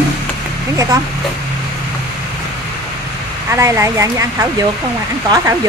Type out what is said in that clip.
Đứng vậy con. Ở đây là dạng như ăn thảo dược không à, ăn cỏ thảo dược.